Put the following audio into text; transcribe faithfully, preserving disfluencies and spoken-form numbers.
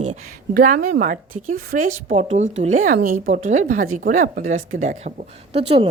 গ্রামের মাঠ থেকে ফ্রেশ পটল তুলে আমি এই পটলের ভাজি করে আপনাদের আজকে দেখাবো। তো চলুন।